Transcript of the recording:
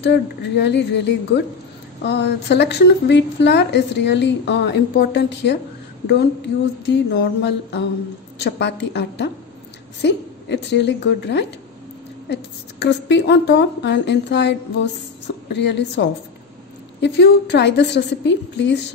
Really, really good. Selection of wheat flour is really important here. Don't use the normal chapathi atta. See, it's really good, right? It's crispy on top and inside was really soft. If you try this recipe, please